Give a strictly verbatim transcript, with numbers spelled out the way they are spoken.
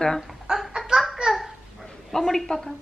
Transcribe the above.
Pakken. Wat moet ik pakken?